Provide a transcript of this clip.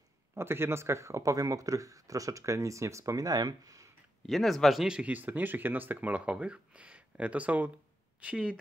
O tych jednostkach opowiem, o których troszeczkę nic nie wspominałem. Jedna z ważniejszych i istotniejszych jednostek molochowych to są ci